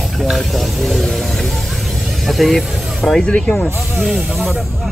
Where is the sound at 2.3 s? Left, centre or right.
Centre.